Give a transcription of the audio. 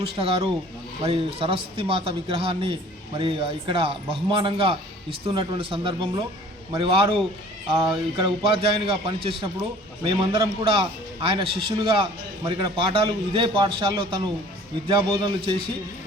కృష్ణ గారు మరి సరస్వతి మాత విగ్రహాన్ని మరి ఇక్కడ బహుమానంగా ఇస్తున్నటువంటి సందర్భంలో మరి వారు ఇక్కడ ఉపాధ్యాయునిగా పనిచేసినప్పుడు మేమందరం కూడా ఆయన శిష్యులుగా మరి ఇక్కడ పాఠాలు ఇదే పాఠశాలలో తను విద్యాబోధనలు చేసి.